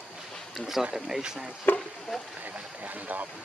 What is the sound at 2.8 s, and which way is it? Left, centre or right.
Speech, right.